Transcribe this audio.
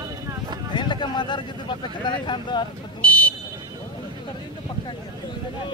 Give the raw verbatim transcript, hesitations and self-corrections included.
ᱛᱮᱦᱮᱧ ᱞᱮᱠᱟ ᱢᱚᱭᱫᱟᱱ ᱨᱮ ᱡᱩᱫᱤ ᱵᱟᱯᱮ ᱠᱷᱮᱞ ᱫᱟᱲᱮᱭᱟᱜ ᱠᱷᱟᱱ ᱫᱚ ᱟᱨ।